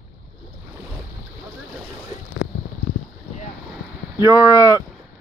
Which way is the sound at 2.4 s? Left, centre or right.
Left.